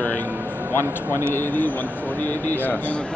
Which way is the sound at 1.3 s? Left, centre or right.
Left.